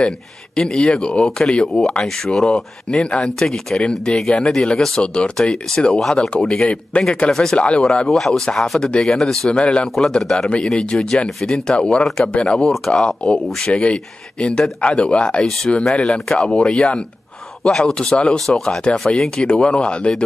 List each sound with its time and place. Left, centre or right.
0.6 s speech: centre
3.0 s speech: centre
5.0 s speech: left
6.7 s speech: left
7.2 s speech: centre
7.5 s speech: left
7.8 s speech: centre
9.5 s speech: left
9.9 s speech: centre
12.5 s speech: centre
12.9 s speech: centre
15.4 s speech: centre